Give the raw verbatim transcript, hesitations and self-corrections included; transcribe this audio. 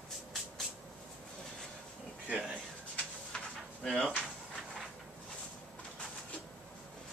Okay. Now,